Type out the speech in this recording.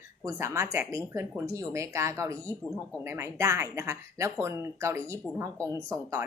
คุณสามารถแจกลิงก์เพื่อนคุณที่อยู่อเมริกาเกาหลีญี่ปุ่นฮ่องกงได้ไหมได้นะคะ แล้วคนเกาหลีญี่ปุ่นฮ่องกงส่งต่อ